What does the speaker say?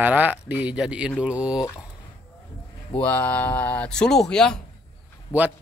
Dijadiin dulu buat suluh ya, buat.